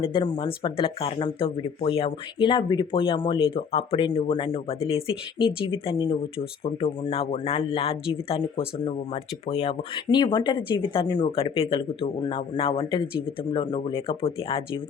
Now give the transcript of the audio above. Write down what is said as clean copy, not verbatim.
ఇద్దరు మనస్పర్ధల కారణంతో విడిపోయావు. ఇలా విడిపోయామో లేదో అప్పుడే నువ్వు నన్ను వదిలేసి నీ జీవితాన్ని నువ్వు చూసుకుంటూ ఉన్నావు. నా జీవితాన్ని కోసం నువ్వు మర్చిపోయావు. నీ ఒంటరి జీవితాన్ని నువ్వు గడిపేయగలుగుతూ ఉన్నావు. నా ఒంటరి జీవితంలో నువ్వు లేకపోతే ఆ జీవితం.